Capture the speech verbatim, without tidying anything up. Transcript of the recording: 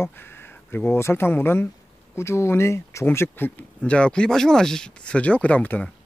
그리고 설탕물은 꾸준히 조금씩 구, 이제 구입하시고 나서죠. 그 다음부터는.